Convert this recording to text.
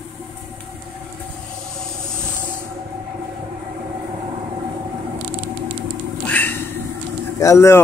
Got a little